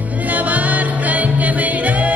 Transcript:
La barca en que me iré.